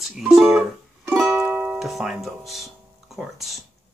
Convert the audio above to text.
It's easier to find those chords.